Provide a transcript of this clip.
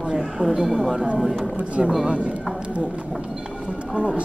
これどこ回るつもりなの？こっち回る。この。